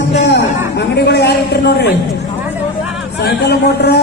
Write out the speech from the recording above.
ಅಂಗಡಿಗಳು ಯಾರು ಇಟ್ರಿ ನೋಡ್ರಿ, ಸೈಕಲ್ ಮೋಟ್ರ.